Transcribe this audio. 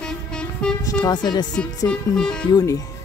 Straße des 17. Juni.